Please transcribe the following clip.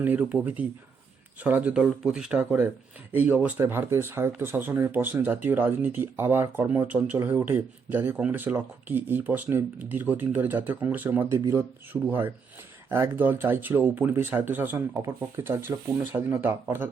নেহরু প্রভৃতি স্বরাজ্য দল প্রতিষ্ঠা করে। এই অবস্থায় ভারতের স্বায়ত্তশাসনের প্রশ্নে জাতীয় রাজনীতি আবার কর্মচঞ্চল হয়ে ওঠে। জাতীয় কংগ্রেসের লক্ষ্য কী, এই প্রশ্নে দীর্ঘদিন ধরে জাতীয় কংগ্রেসের মধ্যে বিরোধ শুরু হয়। এক দল চাইছিল ঔপনিবেশিক স্বায়ত্তশাসন, অপরপক্ষে চাইছিল পূর্ণ স্বাধীনতা, অর্থাৎ।